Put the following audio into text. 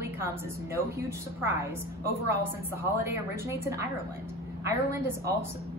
Comes as no huge surprise overall since the holiday originates in Ireland. Ireland is also